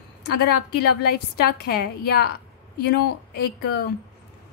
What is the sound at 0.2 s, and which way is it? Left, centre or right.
A woman's voice, left.